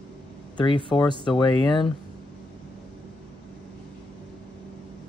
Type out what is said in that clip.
3/4 the way in.